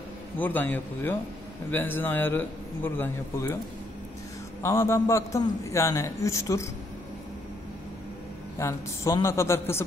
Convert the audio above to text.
Buradan yapılıyor. Benzin ayarı buradan yapılıyor. Ama ben baktım yani 3 tur, yani sonuna kadar kısıp.